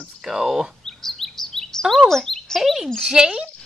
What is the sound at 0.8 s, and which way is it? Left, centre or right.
Bird vocalization, centre.